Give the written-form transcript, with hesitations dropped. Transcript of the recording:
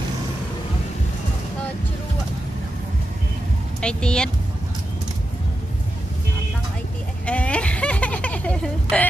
ជ្រក់ អីទៀត? អត់ដឹងអីទៀត។ អេ។